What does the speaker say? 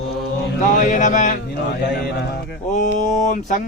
தாய நம. ஓம்.